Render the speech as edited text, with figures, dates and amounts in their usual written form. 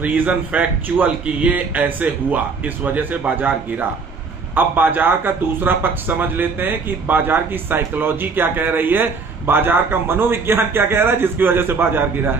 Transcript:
Reason factual कि ये ऐसे हुआ, इस वजह से बाजार गिरा। अब बाजार का दूसरा पक्ष समझ लेते हैं कि बाजार की साइकोलॉजी क्या कह रही है, बाजार का मनोविज्ञान क्या कह रहा है जिसकी वजह से बाजार गिरा।